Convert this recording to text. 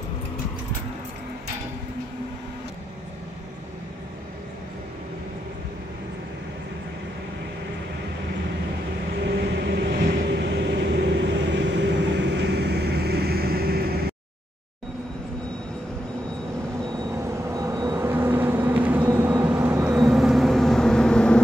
(no speech)